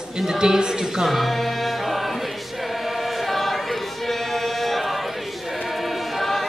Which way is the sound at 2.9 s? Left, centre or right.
Centre.